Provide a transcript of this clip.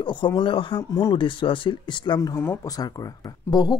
অসমলৈ অহা মূল উদ্দেশ্য আছিল ইছলাম ধৰ্ম প্ৰচাৰ কৰা। বহু।